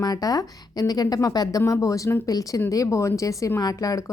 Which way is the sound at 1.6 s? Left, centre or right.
Left.